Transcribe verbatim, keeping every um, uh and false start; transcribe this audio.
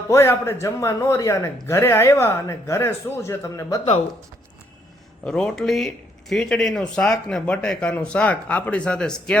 તોય આપણે જમવા ન રહ્યા અને ઘરે આવ્યા અને ઘરે શું છે તમને બતાવું. રોટલી, ખીચડીનું શાક ને બટેકાનું શાક. આપણી સાથે સ્કેમ.